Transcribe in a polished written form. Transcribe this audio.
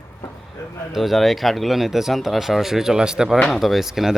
তো যারা এই খাটগুলো নিতে চান তারা সরাসরি চলে আসতে পারেন অথবা স্ক্রিনে।